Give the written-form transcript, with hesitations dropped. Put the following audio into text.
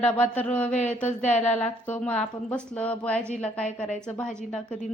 डबा तर वेळेतच द्यायला लागतो. मग आपण बसलं भाजीला काय करायचं, भाजीला कधी.